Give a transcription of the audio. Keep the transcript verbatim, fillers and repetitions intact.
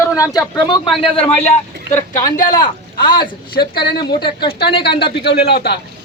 करून आमच्या प्रमुख मागण्या जर म्हणल्या तर कांद्याला आज शेतकऱ्याने मोठ्या कष्टाने कांदा पिकवलेला होता.